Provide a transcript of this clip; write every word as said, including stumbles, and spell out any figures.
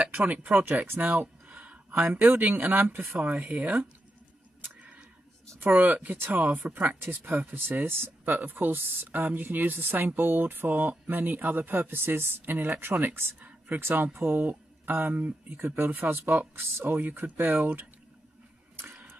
Electronic projects. Now I'm building an amplifier here for a guitar for practice purposes, but of course um, you can use the same board for many other purposes in electronics. For example, um, you could build a fuzz box, or you could build